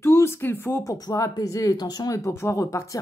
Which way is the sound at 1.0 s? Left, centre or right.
Left.